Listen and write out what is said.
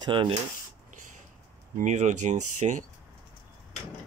Tane Miro cinsi.